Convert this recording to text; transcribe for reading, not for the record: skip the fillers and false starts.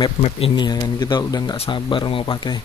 Map-map ini ya kan, kita udah nggak sabar mau pakai.